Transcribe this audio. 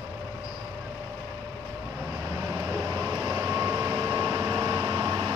(no speech)